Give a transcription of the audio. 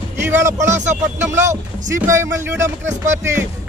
ఈవేళ పలాసపట్నంలో CPIML new democracy party.